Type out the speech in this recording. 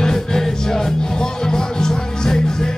Division, 4 26.